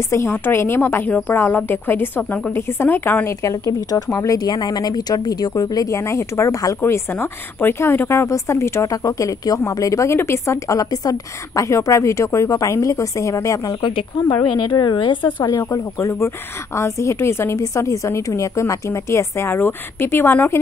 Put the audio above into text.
সিহঁতৰ এনেই মই বাহিৰৰ পৰা অলপ দেখুৱাই দিছোঁ আপোনালোকক, দেখিছে নহয়, কাৰণ এতিয়ালৈকে ভিতৰত সোমাবলৈ দিয়া নাই, মানে ভিতৰত ভিডিঅ' কৰিবলৈ দিয়া নাই। সেইটো বাৰু ভাল কৰিছে ন, পৰীক্ষা হৈ থকাৰ অৱস্থাত ভিতৰত আকৌ কিয় সোমাবলৈ দিব, কিন্তু পিছত অলপ পিছত বাহিৰৰ পৰা ভিডিঅ' কৰিব পাৰিম বুলি কৈছে, সেইবাবে আপোনালোকক দেখুৱাম বাৰু। এনেদৰে ৰৈ আছে ছোৱালীসকল সকলোবোৰ, যিহেতু ইজনীৰ পিছত সিজনী ধুনীয়াকৈ মাতি মাতি আছে। আৰু PP1ৰখিনি।